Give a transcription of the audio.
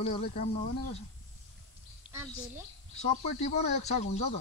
झोलेहरूले काम नगर्ने रहेछ। झोले सबै टिप न, एक छाक हुन्छ त।